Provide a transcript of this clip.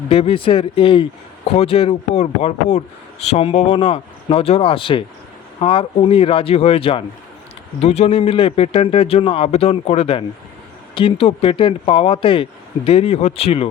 ডেভিসের এই খোঁজের উপর ভরপুর সম্ভাবনা নজর আসে আর উনি রাজি হয়ে যান। দুজনে মিলে পেটেন্টের জন্য আবেদন করে দেন, কিন্তু পেটেন্ট পাওয়াতে দেরি হচ্ছিল।